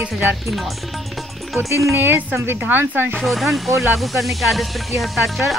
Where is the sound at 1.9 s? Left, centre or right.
Right.